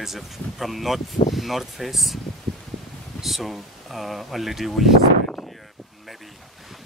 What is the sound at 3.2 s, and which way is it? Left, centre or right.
Speech, centre.